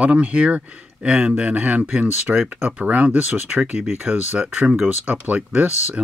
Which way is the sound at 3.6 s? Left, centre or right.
Right.